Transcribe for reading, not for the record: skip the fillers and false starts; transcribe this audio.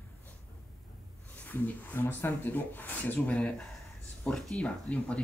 Quindi nonostante tu sia super sportiva, lì un po' di